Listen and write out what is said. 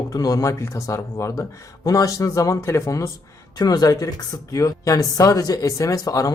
Yoktu. Normal pil tasarrufu vardı. Bunu açtığınız zaman telefonunuz tüm özellikleri kısıtlıyor. Yani sadece SMS ve arama.